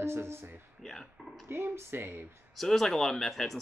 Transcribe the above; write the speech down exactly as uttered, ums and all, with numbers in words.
This is a save. Yeah. Game saved. So there's like a lot of meth heads and